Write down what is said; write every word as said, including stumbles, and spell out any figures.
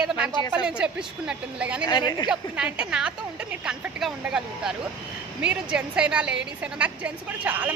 ఏదో నా గొప్ప నేను చెప్పించుకున్నట్టుందిలే, కానీ నేను ఎందుకు చెప్తున్నా అంటే నాతో ఉంటే మీరు కంఫర్ట్గా ఉండగలుగుతారు. మీరు జెంట్స్ అయినా లేడీస్ అయినా, నాకు జెంట్స్ కూడా చాలా.